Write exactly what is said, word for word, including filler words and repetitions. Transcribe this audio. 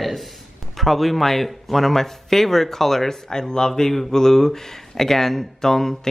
Probably my one of my favorite colors. I love baby blue. Again, don't think